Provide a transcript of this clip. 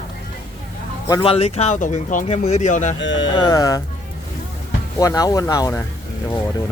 วันๆเลยข้าวตกถึงท้องแค่มื้อเดียวนะ เออ อ้วนเอาอ้วนเอานะโอ้โหดู